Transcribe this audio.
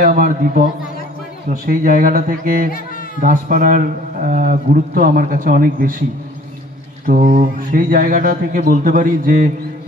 আমার দীপক, তো সেই জায়গাটা থেকে দাসপাড়ার গুরুত্ব আমার কাছে অনেক বেশি। তো সেই জায়গাটা থেকে বলতে পারি যে